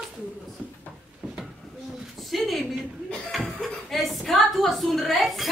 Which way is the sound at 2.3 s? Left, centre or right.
Centre.